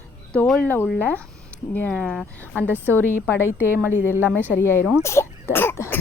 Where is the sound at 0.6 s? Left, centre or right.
Left.